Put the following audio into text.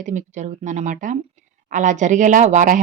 అయితే మీకు జరుగుతుందన్నమాట. అలా జరిగేలా వారాహి.